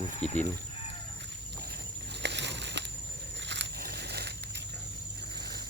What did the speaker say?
ขี้ดิน